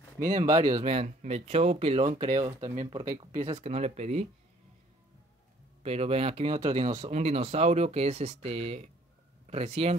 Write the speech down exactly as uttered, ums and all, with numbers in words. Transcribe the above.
Vienen varios, vean. Me echó pilón, creo, también, porque hay piezas que no le pedí. Pero vean, aquí viene otro dinosaurio, un dinosaurio que es este recién.